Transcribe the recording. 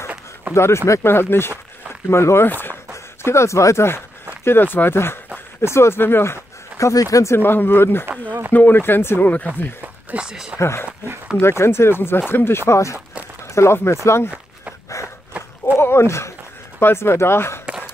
Und dadurch merkt man halt nicht, wie man läuft. Es geht alles weiter, geht alles weiter. Ist so, als wenn wir Kaffeekränzchen machen würden. Genau. Nur ohne Kränzchen, ohne Kaffee. Richtig. Ja. Unser Kränzchen ist unser Trimm-dich-Pfad. Da laufen wir jetzt lang. Und bald sind wir da.